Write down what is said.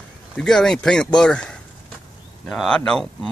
You got any peanut butter? No, I don't.